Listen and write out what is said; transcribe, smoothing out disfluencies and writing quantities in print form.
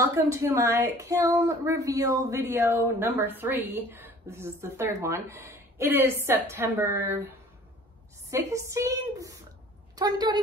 Welcome to my kiln reveal video number 3. This is the third one. It is September 16th, 2024.